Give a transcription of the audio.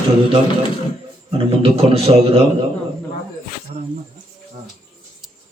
చదువుదాం, మనం ముందుకు కొనసాగుదాం.